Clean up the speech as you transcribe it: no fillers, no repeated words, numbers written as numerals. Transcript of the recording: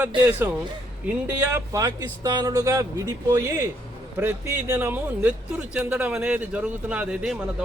భారతదేశం ఇండియా పాకిస్తానులుగా విడిపోయి ప్రతి దినము నెత్తురు చెందడం అనేది జరుగుతున్నది. ఇది మన.